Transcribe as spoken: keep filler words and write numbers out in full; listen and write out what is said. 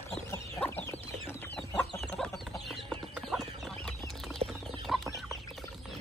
(no speech)